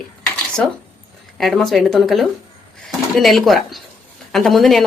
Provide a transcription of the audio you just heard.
So ఎడమాసం ఎండు తునకలు, ఇది నెల్లికూర. అంతకుముందు నేను